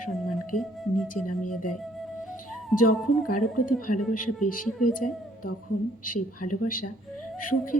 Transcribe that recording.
সম্মানকে নিচে নামিয়ে দেয়। যখন কারো প্রতি ভালোবাসা বেশি হয়ে যায়, তখন সেই ভালোবাসা সুখের।